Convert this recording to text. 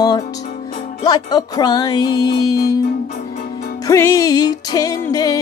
Like a crime, pretending.